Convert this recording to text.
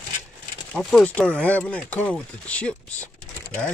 I first started having that come with the chips.